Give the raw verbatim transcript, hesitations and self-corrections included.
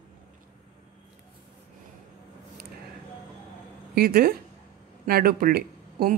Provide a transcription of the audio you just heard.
இது நடுப்புள்ளி.